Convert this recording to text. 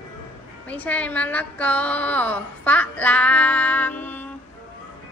ไม่ใช่มะละกอฝรั่ง